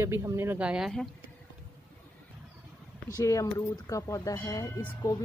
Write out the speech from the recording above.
अभी हमने लगाया है। ये अमरूद का पौधा है, इसको भी।